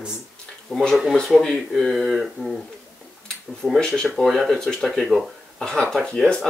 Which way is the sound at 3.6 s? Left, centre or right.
Centre.